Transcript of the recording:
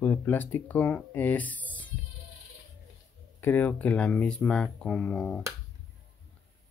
De plástico es, creo que la misma como.